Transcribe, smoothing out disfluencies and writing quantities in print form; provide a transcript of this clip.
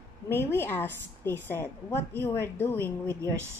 May we ask, they said, what you were doing with your